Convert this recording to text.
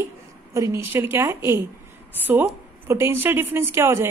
और इनिशियल क्या है? ए। सो पोटेंशियल डिफरेंस क्या हो जाएगा?